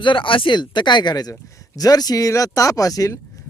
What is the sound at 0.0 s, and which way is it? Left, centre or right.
Speech, left.